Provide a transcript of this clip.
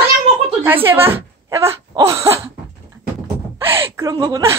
다시 해봐. 해봐. 그런 거구나.